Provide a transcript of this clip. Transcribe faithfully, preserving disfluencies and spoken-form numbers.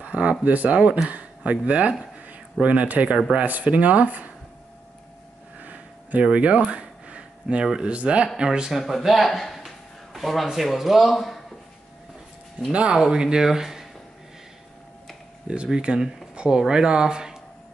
Pop this out like that. We're gonna take our brass fitting off. There we go. And there is that. And we're just gonna put that over on the table as well. And now what we can do is we can pull right off.